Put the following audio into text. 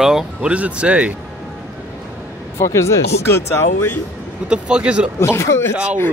Bro, what does it say? Fuck is this? Okotawi? What the fuck is it? Okotawi.